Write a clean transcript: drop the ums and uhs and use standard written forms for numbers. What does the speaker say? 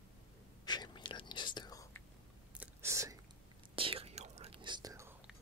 Jaime Lannister. C. Tyrion Lannister.